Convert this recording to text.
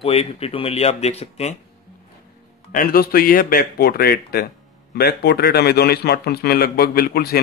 A52 में लिया, आप देख सकते हैं। एंड दोस्तों ये है back portrait. Back portrait हमें दोनों स्मार्टफोन्स में लगभग बिल्कुल सेम।